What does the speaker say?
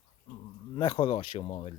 Нехороші умови.